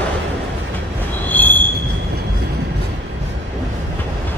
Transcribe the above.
(no speech)